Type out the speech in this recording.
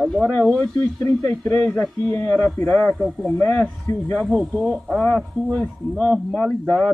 Agora é 8h33 aqui em Arapiraca, o comércio já voltou às suas normalidades.